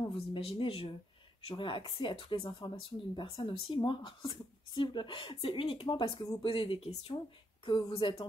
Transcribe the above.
Vous imaginez, j'aurais accès à toutes les informations d'une personne aussi, moi, c'est possible. C'est uniquement parce que vous posez des questions que vous êtes.